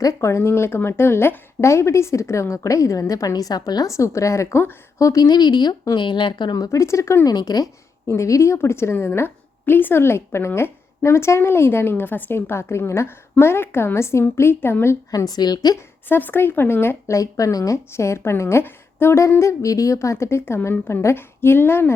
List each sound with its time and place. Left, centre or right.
0.0 s a woman's voice: left
3.8 s a woman's voice: left
6.7 s a woman's voice: left
7.3 s a woman's voice: left
8.0 s a woman's voice: left
15.1 s a woman's voice: left
16.0 s a woman's voice: left
17.1 s a woman's voice: left
17.9 s a woman's voice: left